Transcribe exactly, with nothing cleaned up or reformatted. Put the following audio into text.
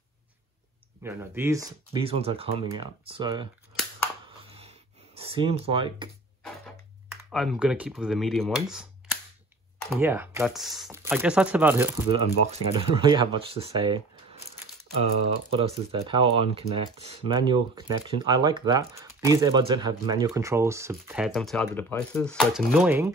Yeah, no, these, these ones are coming out. So seems like I'm gonna keep with the medium ones. Yeah, that's, I guess that's about it for the unboxing. I don't really have much to say. Uh, what else is there? Power on, connect, manual connection. I like that. These earbuds don't have manual controls to pair them to other devices, so it's annoying.